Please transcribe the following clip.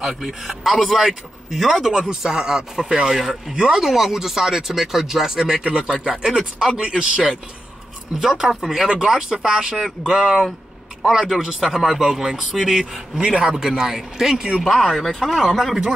Ugly. I was like, you're the one who set her up for failure. You're the one who decided to make her dress and make it look like that. It looks ugly as shit. Don't come for me. In regards to fashion, girl, all I did was just send her my Vogue link. Sweetie, we didn't have a good night. Thank you. Bye. Like, hello, I'm not gonna be doing